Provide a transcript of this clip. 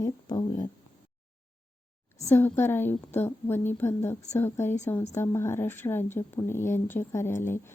पाहूयात. सहकार आयुक्त व निबंधक, सहकारी संस्था, महाराष्ट्र राज्य, पुणे यांचे कार्यालय.